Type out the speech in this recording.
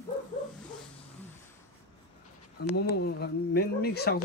རྨོ་མོ་མེན་མིག་གཤག་